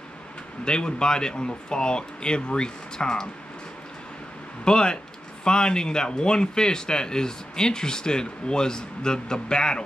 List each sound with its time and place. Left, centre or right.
0.7 s speech: left
4.6 s speech: left